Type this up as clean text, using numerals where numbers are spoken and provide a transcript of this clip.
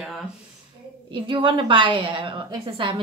If you want to buy exercise.